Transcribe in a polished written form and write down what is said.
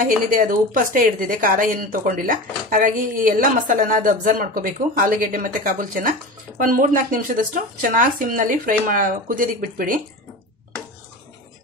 ಏನಿದೆ ಅದು ಉಪ್ಪು ಅಷ್ಟೇ ಹಿಡ್ದಿದೆ, ಖಾರ ಏನು ತಗೊಂಡಿಲ್ಲ. ಹಾಗಾಗಿ ಈ ಎಲ್ಲ ಮಸಾಲಾನ ಅದು ಅಬ್ಸರ್ವ್ ಮಾಡ್ಕೋಬೇಕು. ಆಲೂಗೆಡ್ಡೆ ಮತ್ತು ಕಾಬೂಲ್ ಚೆನ್ನ ಒಂದು 3-4 ನಿಮಿಷದಷ್ಟು ಚೆನ್ನಾಗಿ ಸಿಮ್ನಲ್ಲಿ ಫ್ರೈ ಕುದಿಯೋದಕ್ಕೆ ಬಿಟ್ಬಿಡಿ.